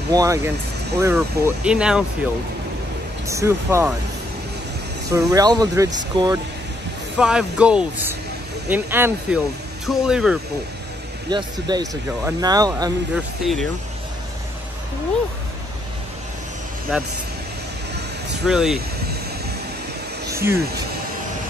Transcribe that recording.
Won against Liverpool in Anfield 2-5. So Real Madrid scored 5 goals in Anfield to Liverpool just 2 days ago, and now I'm in their stadium. Woo. It's really huge.